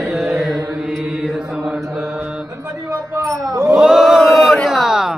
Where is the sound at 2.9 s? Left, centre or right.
Right.